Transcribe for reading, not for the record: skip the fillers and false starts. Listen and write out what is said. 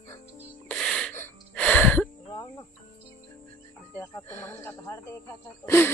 रोओ ना। अब देखा तुमहन का घर देखा था तो।